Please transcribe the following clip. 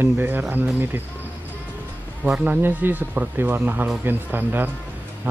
NBR Unlimited. Warnanya sih seperti warna halogen standar.